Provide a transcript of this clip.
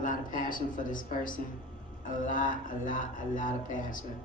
A lot of passion for this person. A lot, a lot, a lot of passion.